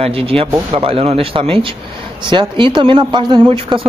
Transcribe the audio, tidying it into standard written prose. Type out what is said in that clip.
Din-din é bom, trabalhando honestamente, certo? E também na parte das modificações.